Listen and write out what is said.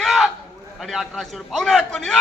1850 रुपये, 8.75.